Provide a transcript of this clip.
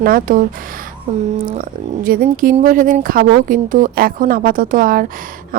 না। তো যেদিন কিনবো সেদিন খাবো, কিন্তু এখন আপাতত আর।